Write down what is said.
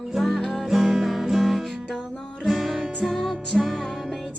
ว่าอะไรมาไม่ต้องลองรักช้าช้าไม่